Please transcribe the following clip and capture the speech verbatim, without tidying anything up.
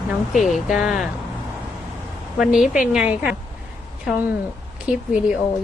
น้องเก๋ก็ วันนี้เป็นไงคะ ช่องคลิปวิดีโอ